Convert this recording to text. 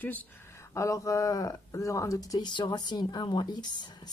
Alors 0,1 de x sur racine 1 moins x.